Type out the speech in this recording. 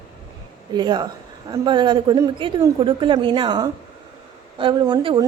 இல்லையா? நம்ம அதுக்கு வந்து முக்கியத்துவம் கொடுக்கல அப்படின்னா அதில் வந்து.